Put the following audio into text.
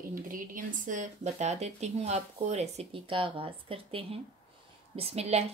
Ingredients बता देती हूँ आपको, रेसिपी का आगाज़ करते हैं। बिस्मिल्लाह।